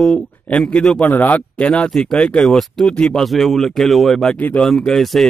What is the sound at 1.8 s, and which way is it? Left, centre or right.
A man's voice, centre.